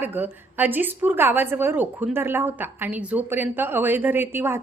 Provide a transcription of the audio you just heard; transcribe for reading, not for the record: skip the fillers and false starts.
अजिसपूर गावाजवळ रोखून धरला होता आणि जोपर्यंत अवैध रेती वाहतूक.